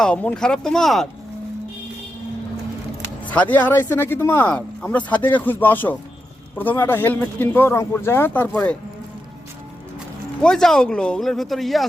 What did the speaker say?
মন খারাপ তোমার? সাদিয়া হারাইছে নাকি তোমার? আমরা সাদিয়াকে খুঁজবো, আসো। প্রথমে একটা হেলমেট কিনবো রংপুর যায়, তারপরে কই যাও? ওগুলোর ভেতরে ইয়ে।